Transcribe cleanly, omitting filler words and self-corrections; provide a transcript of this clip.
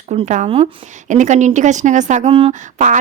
కుంటాము. ఎందుకంటే ఇంటికి వచ్చినాక సగం.